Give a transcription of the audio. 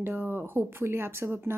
Hopefully आप सब अपना।